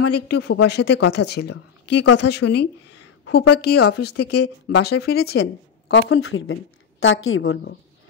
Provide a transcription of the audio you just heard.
আমার একটু ফুপার সাথে কথা ছিল। কি কথা শুনি? ফুপা কি অফিস থেকে বাসায় ফিরেছেন? কখন ফিরবেন? তাকেই বলবো।